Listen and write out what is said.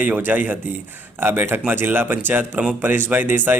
યોજાઈ હતી. આ બેઠકમાં જિલ્લા પંચાયત પ્રમુખ પરેશભાઈ દેસાઈ.